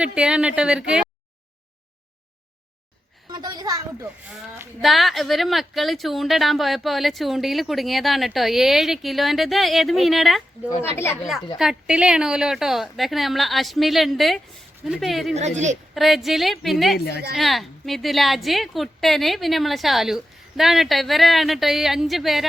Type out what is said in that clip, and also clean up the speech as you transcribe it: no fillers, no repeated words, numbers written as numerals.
കിട്ടിയാണ് കേട്ടോ ഇവർക്ക്. ദാ ഇവര് മക്കള് ചൂണ്ടിടാൻ പോയപ്പോ പോലെ ചൂണ്ടിയിൽ കുടുങ്ങിയതാണ് കേട്ടോ. 7 കിലോന്റെ. ഇത് ഏത് മീനാടാ? കട്ടിലാണല്ലോ കേട്ടോ. ഇതൊക്കെ നമ്മളെ അശ്മിലുണ്ട്, ഇതിന് പേര് റജില്, പിന്നെ മിഥുലാജ്, കുട്ടന്, പിന്നെ നമ്മളെ ശാലു. ഇതാണ് കേട്ടോ ഇവരാണ് കേട്ടോ ഈ 5 പേര്.